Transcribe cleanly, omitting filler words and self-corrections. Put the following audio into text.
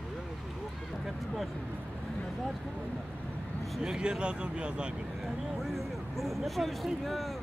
Yek jê lazim biya zakir.